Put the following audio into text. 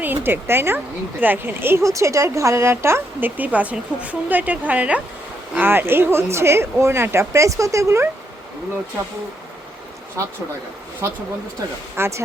Intact, তাই না? দেখেন এই হচ্ছে এটার ঘাড়াটা, দেখতেই পাচ্ছেন খুব সুন্দর একটা ঘাড়ারা। আর এই হচ্ছে ওড়নাটা। প্রাইস কত এগুলোর? এগুলো হচ্ছে আপু 700 টাকা, 750 টাকা। আচ্ছা।